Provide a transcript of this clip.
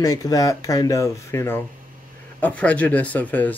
Make that kind of, you know, a prejudice of his.